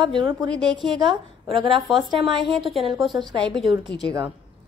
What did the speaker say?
आप जरूर पूरी देखिएगा और अगर आप फर्स्ट टाइम आए हैं तो चैनल को सब्सक्राइब भी जरूर कीजिएगा।